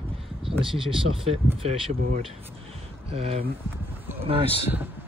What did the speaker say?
So this is your soffit and fascia board. Nice.